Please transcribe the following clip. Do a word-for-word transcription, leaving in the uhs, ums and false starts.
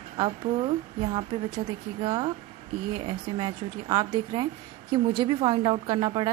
अब यहाँ पे बच्चा देखिएगा ये ऐसे मैच हो रही है। आप देख रहे हैं कि मुझे भी फाइंड आउट करना पड़ा।